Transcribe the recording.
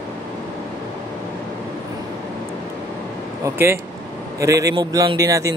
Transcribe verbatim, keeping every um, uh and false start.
Okay. I-remove lang din natin.